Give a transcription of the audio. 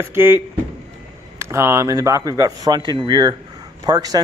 Lift gate. In the back we've got front and rear park sensors.